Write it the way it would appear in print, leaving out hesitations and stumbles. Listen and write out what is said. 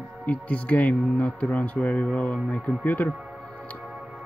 This game not runs very well on my computer.